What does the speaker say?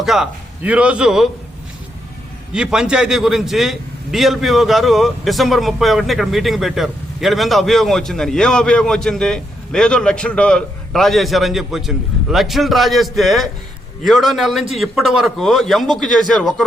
ఈరోజు ఈ పంచాయతీ గురించి డిఎల్పిఓ గారు డిసెంబర్ 31 ఇక్కడ మీటింగ్ పెట్టారు. వీళ్ళ మీద అభియోగం వచ్చిందని. ఏం అభియోగం వచ్చింది? లేదో లక్షలు డ్రా చేశారని చెప్పి వచ్చింది. లక్షలు డ్రా చేస్తే 7వ నెల నుంచి ఇప్పటి వరకు ఎంబుక్ చేశారు. ఒక్క